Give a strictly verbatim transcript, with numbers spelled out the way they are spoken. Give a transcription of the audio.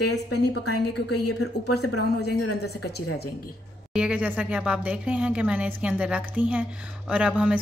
तेज़ पे नहीं पकाएंगे क्योंकि ये फिर ऊपर से ब्राउन हो जाएंगे और अंदर से कच्ची रह जाएंगी। ये कि जैसा कि अब आप देख रहे हैं कि मैंने इसके अंदर रख दी हैं और अब हम।